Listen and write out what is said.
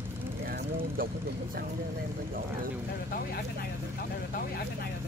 Nhà mua chục cái tiền xăng cho anh em tới chỗ. Tối ở trên này, tối ở trên này.